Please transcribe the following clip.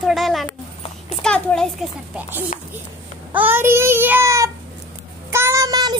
थोड़ा लाना, इसका थोड़ा इसके सर पे। और ये काला मैन।